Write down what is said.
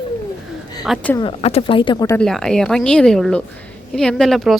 അച്ഛൻ ഫ്ലൈറ്റ് അങ്ങോട്ടല്ല ഇറങ്ങിയതേ ഉള്ളൂ. ഇനി എന്തെല്ലാം.